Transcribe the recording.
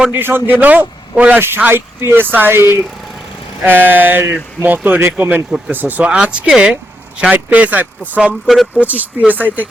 Condition দিল, ওরা 60 PSI এর মতো রেকমেন্ড করতেছে। সো আজকে 60 পিএসআই ফ্রম করে 25 পিএসআই থেকে।